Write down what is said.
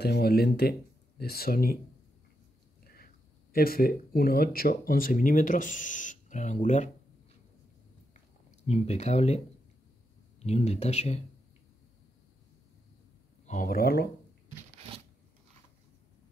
Tenemos el lente de Sony f1.8 11 milímetros, gran angular, impecable, ni un detalle. Vamos a probarlo.